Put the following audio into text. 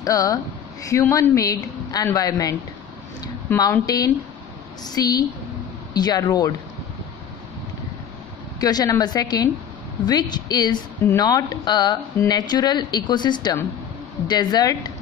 A human made environment? Mountain, sea या road? Question number second, which is not a natural ecosystem? Desert,